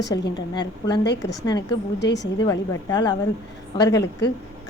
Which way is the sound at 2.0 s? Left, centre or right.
Left.